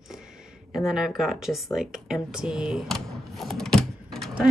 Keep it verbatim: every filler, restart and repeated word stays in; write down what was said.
And then I've got just like empty